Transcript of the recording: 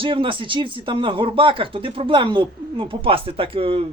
Жив на Сичівці, там на Горбаках, туди проблемно, ну, попасти так.